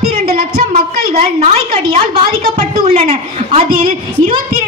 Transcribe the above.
2 லட்சம் மக்கள்கள் நாய்க்கடியால் பாதிக்கப்பட்டு உள்ளனர். அதில் 22